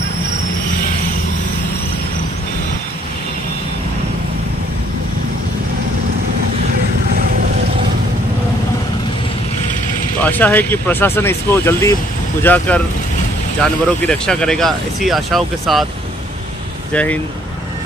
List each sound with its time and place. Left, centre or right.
7.1 s vehicle: right
10.2 s speech: centre
16.9 s speech: centre